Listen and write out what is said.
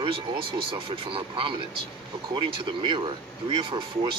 Also suffered from her prominence. According to the Mirror, 3 of her 4